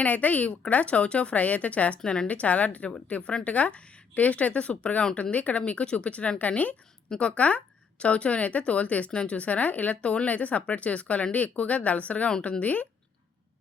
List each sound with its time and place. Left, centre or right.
0.0 s speech: left